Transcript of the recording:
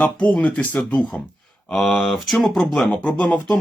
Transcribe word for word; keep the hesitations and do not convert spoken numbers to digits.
Наповнитися духом. А в чому проблема? Проблема в тому,